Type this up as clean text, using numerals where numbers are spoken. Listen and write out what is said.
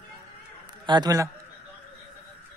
हाथ मिला।